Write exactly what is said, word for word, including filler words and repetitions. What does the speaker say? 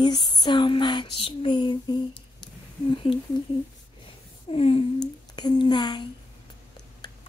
You so much, baby. Mm, good night.